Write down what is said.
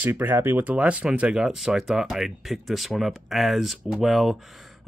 Super happy with the last ones I got, so I thought I'd pick this one up as well.